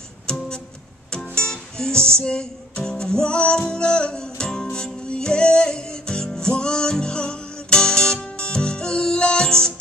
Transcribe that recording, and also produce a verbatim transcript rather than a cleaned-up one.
He said, one love, yeah, one heart. Let's